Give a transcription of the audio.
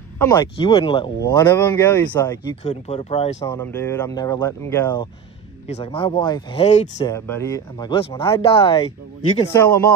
I'm like, you wouldn't let one of them go? He's like, you couldn't put a price on them, dude. I'm never letting them go. He's like, my wife hates it, but I'm like, listen, when I die, you can sell them all.